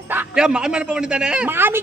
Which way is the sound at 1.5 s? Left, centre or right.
Right.